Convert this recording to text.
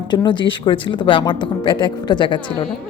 জন্য জিজ্ঞেস করেছিল, তবে আমার তখন পেটে এক ফোঁটা জায়গা ছিল না।